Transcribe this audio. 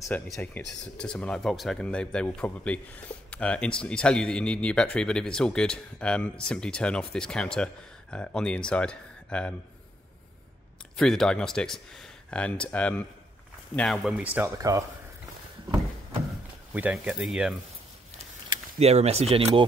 Certainly taking it to someone like Volkswagen, they will probably instantly tell you that you need a new battery, but if it's all good, simply turn off this counter on the inside through the diagnostics. And now when we start the car, we don't get the error message anymore.